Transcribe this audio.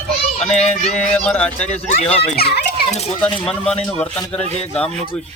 અને જે અમારા આચાર્ય શ્રી દેવાભાઈ છે, એને પોતાની મનમાનીનું વર્તન કરે છે. ગામનું કોઈ